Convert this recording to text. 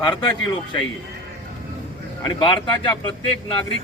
भारताची लोकशाही आहे आणि भारताच्या प्रत्येक नागरिक.